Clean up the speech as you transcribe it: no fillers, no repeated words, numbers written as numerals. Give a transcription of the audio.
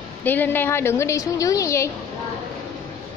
Đi lên đây thôi, đừng có đi xuống dưới như vậy.